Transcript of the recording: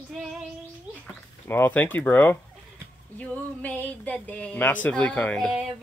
Day. Well, thank you, bro. You made the day. Massively kind.